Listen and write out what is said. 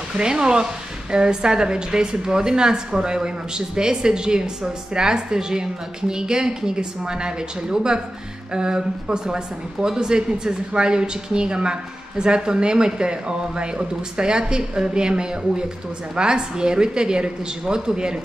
Krenulo. Sada već 10 godina, skoro evo imam 60, živim svoju strast, živim knjige, knjige su moja najveća ljubav. Postala sam i poduzetnica zahvaljujući knjigama, zato nemojte odustajati, vrijeme je uvijek tu za vas, vjerujte, vjerujte životu, vjerujte.